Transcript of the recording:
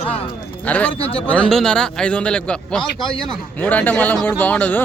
60, 2.5, 500 ఎక్కువ. పో. మూడు అంటే మళ్ళీ మూడు బాగుండదు.